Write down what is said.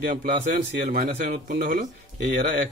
Plus ion, Cl minus ion উৎপন্ন হলো। এই এরা এক।